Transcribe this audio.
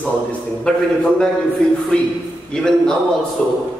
All these things. But when you come back, you feel free. Even now also,